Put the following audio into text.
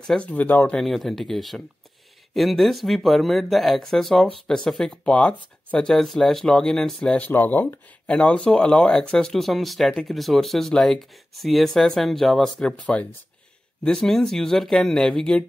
Accessed without any authentication. In this, we permit the access of specific paths such as /login and /logout, and also allow access to some static resources like CSS and JavaScript files. This means user can navigate